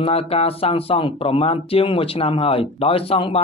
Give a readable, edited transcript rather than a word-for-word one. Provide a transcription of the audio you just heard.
ណើរការសាងសង់ប្រមាណជាង1ឆ្នាំហើយ ដោយសង់បា